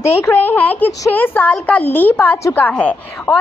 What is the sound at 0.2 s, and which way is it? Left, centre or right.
A woman's voice, left.